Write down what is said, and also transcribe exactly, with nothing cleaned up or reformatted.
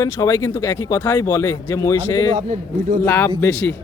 সবাই কিন্তু একই কথাই বলে যে মহিষে লাভ বেশি।